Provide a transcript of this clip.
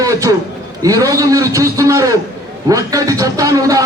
ఈ రోజు మీరు చూస్తున్నారు, ఒక్కటి చెప్తాను.